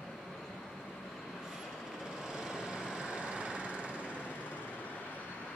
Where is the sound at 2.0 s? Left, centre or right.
Centre.